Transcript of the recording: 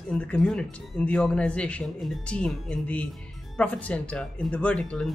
In the community, in the organization, in the team, in the profit center, in the vertical, in